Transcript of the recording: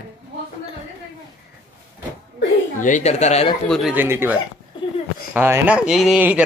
यही करता रहेगा पूरी जिंदगी भर। हाँ है ना, यही।